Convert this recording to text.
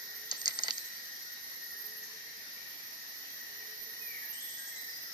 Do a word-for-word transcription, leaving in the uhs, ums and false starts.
(no speech)